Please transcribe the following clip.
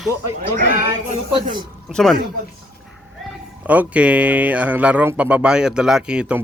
Ay, Unsa man? Okay, ang larong pambabae at lalaki itong.